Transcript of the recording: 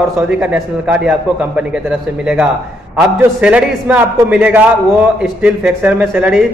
और सऊदी का national card ये आपको कंपनी की तरफ से मिलेगा। अब जो सैलरी इसमें आपको मिलेगा वो स्टील फ्लेक्सर में सैलरी।